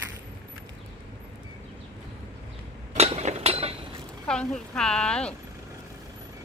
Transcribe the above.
คำสุดท้าย